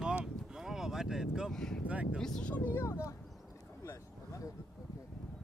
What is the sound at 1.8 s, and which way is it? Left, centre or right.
Speech, centre.